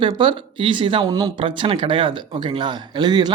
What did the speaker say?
Paper easy தான், ஒன்றும் பிரச்சனை கிடையாது. ஓகேங்களா? எழுதிடலாம்.